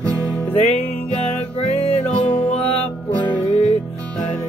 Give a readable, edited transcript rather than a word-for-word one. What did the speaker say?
They ain't got a Grand Ole Opry.